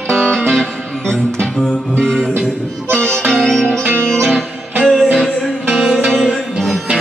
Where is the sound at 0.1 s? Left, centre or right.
Centre.